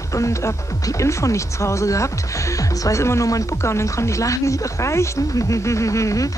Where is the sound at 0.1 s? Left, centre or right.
Left.